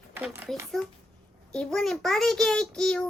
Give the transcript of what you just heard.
벌써? 이번엔 빠르게 할게요.